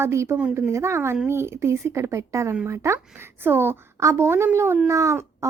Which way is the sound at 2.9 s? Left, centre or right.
Right.